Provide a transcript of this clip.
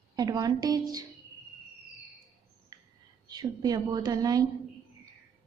Advantage should be above the line.